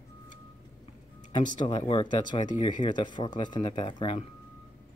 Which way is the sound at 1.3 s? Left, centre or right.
Centre.